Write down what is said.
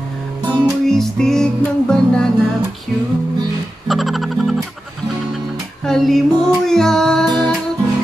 Amoy stick ng banana cue. Halimuyak.